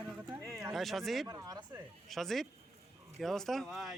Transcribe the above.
হ্যাঁ সজীব, সজীব কি অবস্থা?